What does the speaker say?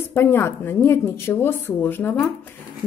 Понятно, нет ничего сложного.